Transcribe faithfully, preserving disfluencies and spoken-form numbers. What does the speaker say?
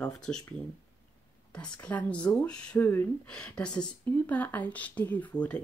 Zu spielen. Das klang so schön, dass es überall still wurde.